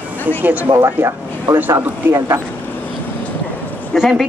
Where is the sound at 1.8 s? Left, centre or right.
Right.